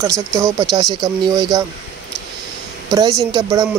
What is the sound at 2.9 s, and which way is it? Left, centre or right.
Speech, centre.